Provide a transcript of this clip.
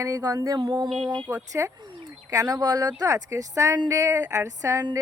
গন্ধে মো মো মো করছে। কেন বলো তো? আজকে সানডে, আর সানডে।